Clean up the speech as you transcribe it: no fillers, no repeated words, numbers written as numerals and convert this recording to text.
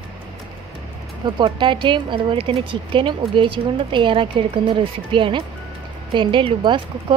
അപ്പോൾ പൊട്ടാറ്റോയും അതുപോലെ തന്നെ ചിക്കനും ഉപയോഗിച്ചുകൊണ്ട് തയ്യാറാക്കിയെടുക്കുന്ന റെസിപ്പിയാണ്. അപ്പോൾ എന്റെ ലുബാസ് കുക്ക്.